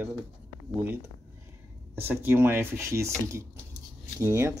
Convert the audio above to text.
Ela é bonita. Essa aqui é uma FX 5500.